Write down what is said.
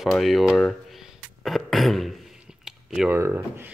Your